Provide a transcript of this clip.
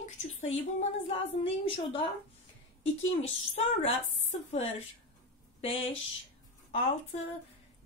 Küçük sayıyı bulmanız lazım. Neymiş o da? 2'ymiş. Sonra 0, 5, 6,